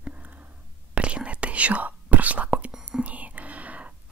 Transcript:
Блин, это еще прошлогодний.